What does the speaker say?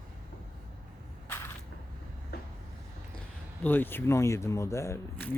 Bu da 2017 model.